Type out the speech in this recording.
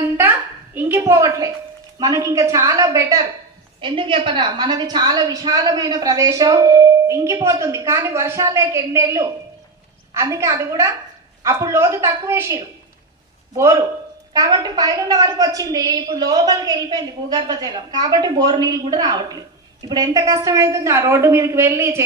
అంతా ఇంకిపోవట్లే. మనకి ఇంకా చాలా బెటర్. ఎందుకు చెప్పనా, మనది చాలా విశాలమైన ప్రదేశం, ఇంకిపోతుంది. కానీ వర్షాలు లేక ఎన్నేళ్ళు, అందుకే అది కూడా అప్పుడు లోతు తక్కువ వేసిరు బోరు, కాబట్టి పైన వరకు వచ్చింది. ఇప్పుడు లోపలికి వెళ్ళిపోయింది భూగర్భ జలం, కాబట్టి బోరు నీళ్ళు కూడా రావట్లేదు. ఇప్పుడు ఎంత కష్టమవుతుంది ఆ రోడ్డు మీదకి వెళ్ళి.